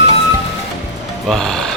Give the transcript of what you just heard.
와.